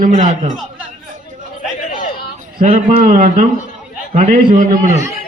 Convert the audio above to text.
நிமிட ஆட்டம். சிறப்பான ஒரு ஆட்டம். கடைசி ஒரு நிமிடம்.